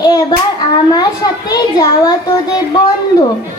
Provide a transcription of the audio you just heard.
এবার আমার সাথে যাওয়া তোদের বন্ধ।